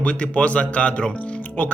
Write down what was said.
Робити поза кадром.